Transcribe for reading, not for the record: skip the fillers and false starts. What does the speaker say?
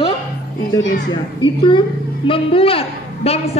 Indonesia. Itu membuat bangsa.